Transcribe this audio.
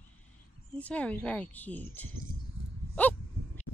He's very, very cute. Oh!